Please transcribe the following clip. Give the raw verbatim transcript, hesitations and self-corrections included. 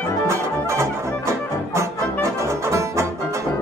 (no speech)